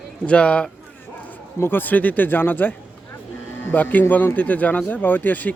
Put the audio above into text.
যা মুখস্মৃতিতে জানা যায় বা কিংবদন্তিতে জানা যায় বা ঐতিহাসিক।